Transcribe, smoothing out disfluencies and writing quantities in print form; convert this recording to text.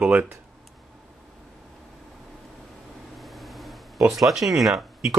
Let. Po stlačení na